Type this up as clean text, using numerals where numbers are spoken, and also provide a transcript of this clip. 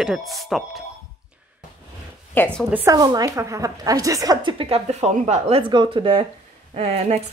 It had stopped. Yeah, so the SalonLife, I just had to pick up the phone, but let's go to the next